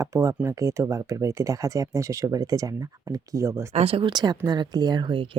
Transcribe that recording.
আপু আপনাকে তো বাপের বাড়িতে দেখা যায়, আপনার শ্বশুর বাড়িতে যান না, মানে কি অবস্থা। আশা করছি আপনারা ক্লিয়ার হয়ে গেছেন।